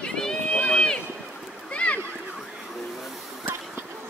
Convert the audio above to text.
Сломали.